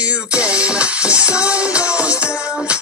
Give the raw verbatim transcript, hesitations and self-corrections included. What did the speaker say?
You came. The sun goes down.